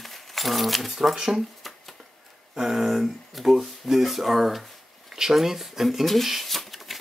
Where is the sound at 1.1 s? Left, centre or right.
Right.